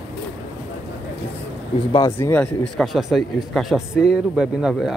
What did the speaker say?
Os barzinhos, os cachaceiros bebendo.